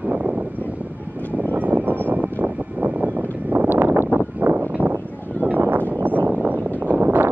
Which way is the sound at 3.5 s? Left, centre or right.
Right.